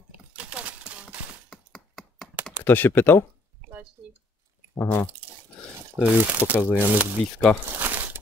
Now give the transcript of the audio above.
Kto się pytał? Leśnik. Aha. To już pokazujemy z bliska.